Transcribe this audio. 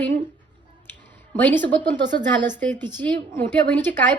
बहिणीसोबत पण तसंच झालं असते. तिची मोठ्या बहिणीची काय.